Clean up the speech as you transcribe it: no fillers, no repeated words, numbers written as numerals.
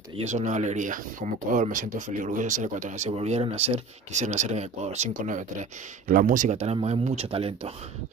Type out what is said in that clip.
Y eso nos da alegría. Como Ecuador me siento feliz, orgulloso de ser ecuatoriano. Si volvieran a nacer, quisieran nacer en Ecuador, 593. En la música tenemos mucho talento.